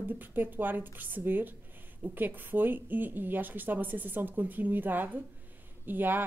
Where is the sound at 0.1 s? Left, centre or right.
Right.